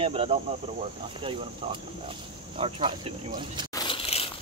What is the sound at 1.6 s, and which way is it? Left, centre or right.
Speech, centre.